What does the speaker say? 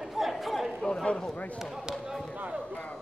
Hold it, hold it, hold it. Very slow. Right here.